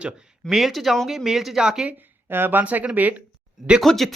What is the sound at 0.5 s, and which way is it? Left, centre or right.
Speech, centre.